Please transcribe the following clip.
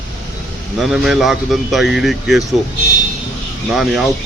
ನನ್ನ ಮೇಲೆ ಹಾಕಿದಂಥ ಇಡೀ ಕೇಸು ನಾನು ಯಾವ.